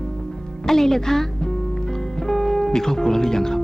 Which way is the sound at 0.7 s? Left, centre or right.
Centre.